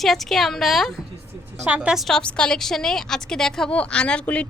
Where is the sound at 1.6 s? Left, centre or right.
Centre.